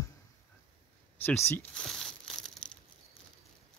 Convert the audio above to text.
Celle-ci.